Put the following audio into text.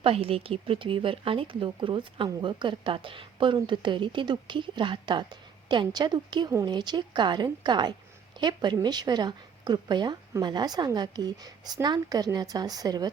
पाहिले की पृथ्वीवर अनेक लोक रोज आंघोळ करतात, परंतु तरी ते दुःखी राहतात. त्यांच्या दुःखी होण्याचे कारण काय? हे परमेश्वरा, कृपया मला सांगा की स्नान करण्याचा सर्वात.